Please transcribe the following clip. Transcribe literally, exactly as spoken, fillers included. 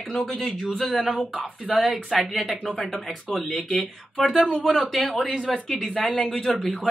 Techno के जो users है ना, वो काफी ज्यादा एक्साइटेड है techno Phantom x को लेके। Further move on होते हैं और इस डिवाइस की डिजाइन लैंग्वेज और बिल्ड।